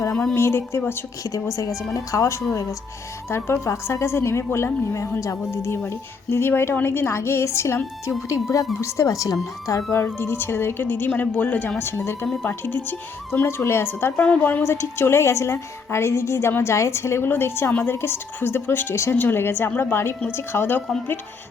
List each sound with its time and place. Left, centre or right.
0.3 s a woman's voice: left
9.9 s a woman's voice: left
14.2 s a woman's voice: centre
14.6 s a woman's voice: left